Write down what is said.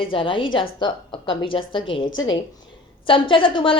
जराही जास्त कमी जास्त घ्यायचं नाही. चमच्याचा तुम्हाला.